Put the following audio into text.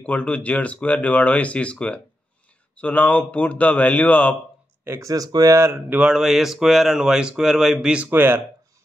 Equal to z square divided by c square. So now put the value of x square divided by a square and y square by b square.